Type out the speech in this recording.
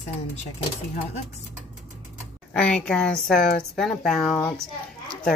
And check and see how it looks. Alright guys, so it's been about